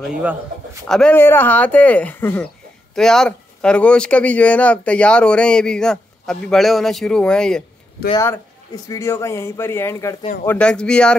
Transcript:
भाई वाह, अबे मेरा हाथ है। तो यार खरगोश का भी जो है ना तैयार हो रहे हैं, ये भी ना अभी बड़े होना शुरू हुए हैं ये। तो यार इस वीडियो का यहीं पर ही एंड करते हैं। और डक्स भी यार।